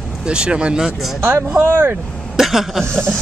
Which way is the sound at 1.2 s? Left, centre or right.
Right.